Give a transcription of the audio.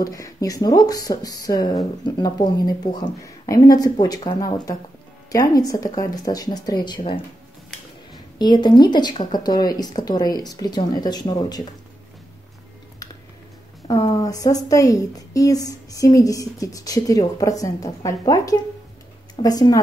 Вот не шнурок с наполненный пухом, а именно цепочка. Она вот так тянется, такая достаточно стрейчевая. И эта ниточка, из которой сплетен этот шнурочек, состоит из 74% альпаки, 18%